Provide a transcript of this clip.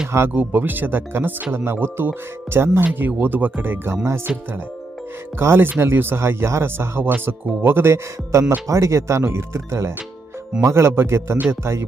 ಹಾಗೂ ಭವಿಷ್ಯದ ಕನಸುಗಳನ್ನು ಹೊತ್ತು ಚೆನ್ನಾಗಿ ಓದುವ ಕಡೆ ಗಮನ ಹರಿಸಿರ್ತಾಳೆ. ಕಾಲೇಜಿನಲ್ಲಿಯೂ ಸಹ ಯಾರ ಸಹವಾಸಕ್ಕೂ ಹೋಗದೆ ತನ್ನ ಪಾಡಿಗೆ ತಾನು ಇರ್ತಿರ್ತಾಳೆ. ಮಗಳ ಬಗ್ಗೆ ತಂದೆ ತಾಯಿ.